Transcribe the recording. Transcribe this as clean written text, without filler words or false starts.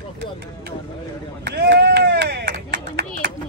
ये बन रही है।